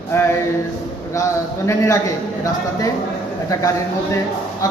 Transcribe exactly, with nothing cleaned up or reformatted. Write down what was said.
এই রা- তন্যানির আগে রাস্তাতে একটা গাড়ির মধ্যে।